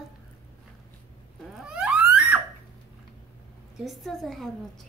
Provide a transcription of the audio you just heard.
This doesn't have much.